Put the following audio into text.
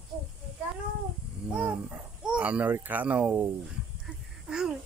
Americano. Americano.